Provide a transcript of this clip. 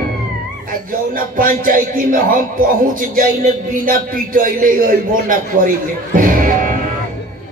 आ जौना पंचायती में हम पहुंच जाइले बिना पिटैले अइबो ना करिले।